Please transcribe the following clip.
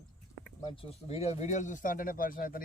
మంచి చూస్తూ వీడియోలు చూస్తా అంటేనే పరిచయం అవుతారు.